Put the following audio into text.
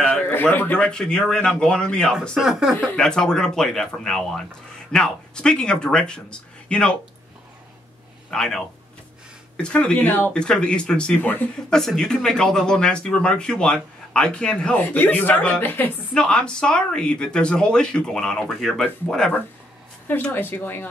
Whatever direction you're in, I'm going in the opposite. That's how we're going to play that from now on. Now, speaking of directions, you know, I know. It's kind of the Eastern Seaboard. Listen, you can make all the little nasty remarks you want. I can't help that you have a... this. No, I'm sorry that there's a whole issue going on over here, but whatever. There's no issue going on.